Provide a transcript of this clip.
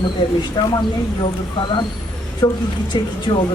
Demişti ama ne iyi olur falan. Çok ilgi çekici olur.